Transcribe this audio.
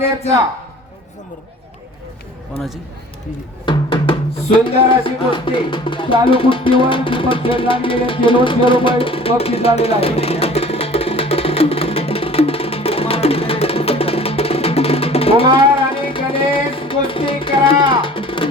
कोणाची? सुंदर अशी कुस्ती. चालू कुस्तीवर दीपक शेठ लांडगे यांचे 200 रुपये बक्षीस आलेलं आहे. कुमार आणि गणेश कुस्ती करा.